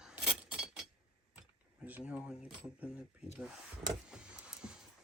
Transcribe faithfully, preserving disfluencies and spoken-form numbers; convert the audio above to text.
Без нього нікуди не піде.